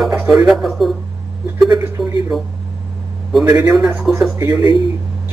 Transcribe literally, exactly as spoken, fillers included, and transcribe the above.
Pastor, oiga, pastor, usted me prestó un libro donde venían unas cosas que yo leí.